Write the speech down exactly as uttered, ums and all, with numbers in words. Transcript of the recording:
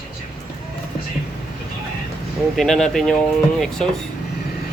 Tingnan natin yung exhaust.